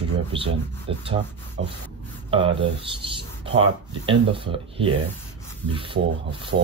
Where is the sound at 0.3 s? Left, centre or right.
Centre.